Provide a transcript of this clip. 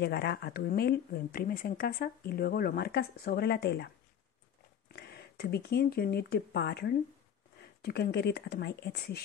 Llegará a tu email, lo imprimes en casa y luego lo marcas sobre la tela. To begin, you need the pattern. You can get it at my Etsy.